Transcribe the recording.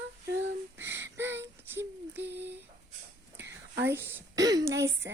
Ben şimdi. Ay neyse.